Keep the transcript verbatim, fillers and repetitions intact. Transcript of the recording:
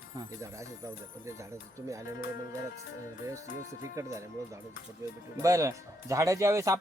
हा. हे झाड असेच राहू द्या. पण ते झाडं तुम्ही आल्यामुळे मग जरा व्यवस्थित व्यवस्थित रिकट झाल्यामुळे झाडं फुटवे बिटवे. बरं, झाडं ज्यावेळेस.